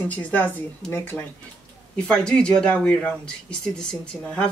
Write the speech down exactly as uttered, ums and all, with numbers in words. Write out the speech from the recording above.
Inches, that's the neckline. If I do it the other way round, it's still the same thing. I have.